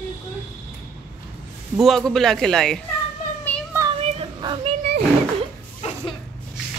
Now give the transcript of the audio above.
बुआ को बुला के लाए। मम्मी, मम्मी, mummy ने।